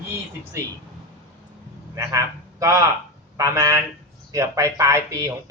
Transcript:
24 นะครับ ก็ประมาณเกือบไปปลายปีของ